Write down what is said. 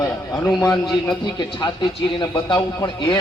હનુમાનજી નથી કે છાતી ચીરીને બતાવવું, પણ એ.